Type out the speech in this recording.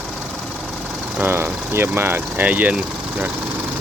เงียบมาก แอร์เย็นนะ